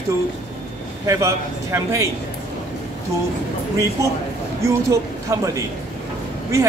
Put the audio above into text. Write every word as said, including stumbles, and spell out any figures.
To have a campaign to reboot YouTube company. We have.